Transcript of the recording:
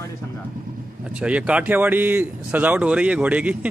अच्छा, ये काठियावाड़ी सजावट हो रही है घोड़े की।